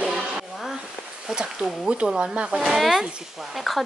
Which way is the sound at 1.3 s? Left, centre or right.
Centre.